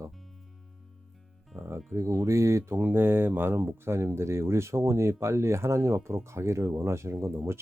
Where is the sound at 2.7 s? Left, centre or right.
Right.